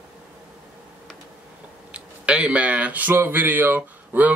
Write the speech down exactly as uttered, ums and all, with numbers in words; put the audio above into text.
Hey man, short video, real.